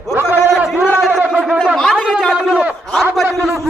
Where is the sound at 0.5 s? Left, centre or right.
Centre.